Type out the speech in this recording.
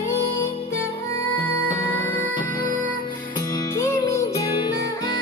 た。君じゃない。